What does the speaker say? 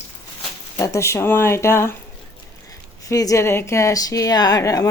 তত সময় এটা ফ্রিজে রেখে আসি। আর আমার।